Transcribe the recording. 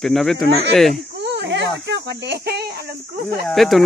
Pem no peb tus nas ej. Peb tus.